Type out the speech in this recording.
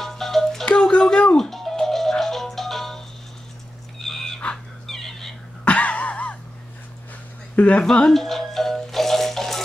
Go, go, go! Is that fun?